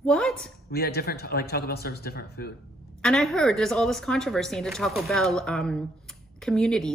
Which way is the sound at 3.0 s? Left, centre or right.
Centre.